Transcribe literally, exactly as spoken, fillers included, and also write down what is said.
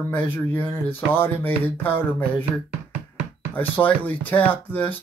Measure unit. It's automated powder measure. I slightly tap this.